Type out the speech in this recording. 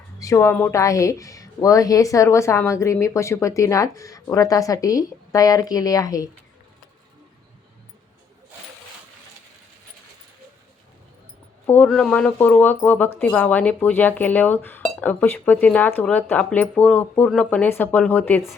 शिवामूठ आहे व हे सर्व सामग्री मी पशुपतीनाथ व्रतासाठी तयार केले आहे. पूर्ण मनपूर्वक व भक्तिभावाने पूजा केल्यावर पशुपतीनाथ व्रत आपले पूर्णपणे सफल होतेच.